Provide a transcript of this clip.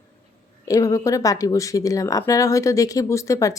এভাবে করে বাটি বসিয়ে দিলাম। আপনারা হয়তো দেখে বুঝতে পারছেন।